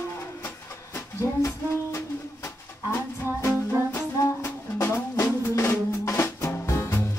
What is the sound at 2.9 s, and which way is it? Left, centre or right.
Music, left.